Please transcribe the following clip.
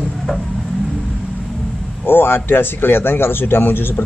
Oh, ada sih kelihatannya kalau sudah muncul seperti.